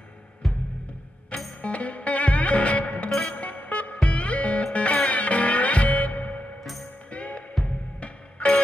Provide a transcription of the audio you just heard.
(no speech)